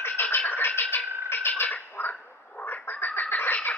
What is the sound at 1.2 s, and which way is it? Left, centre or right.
Bird, left.